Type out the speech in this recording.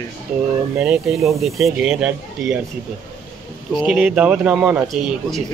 तो मैंने कई लोग देखे गए रेड TRC पे, उसके लिए दावतनामा होना चाहिए कुछ इस।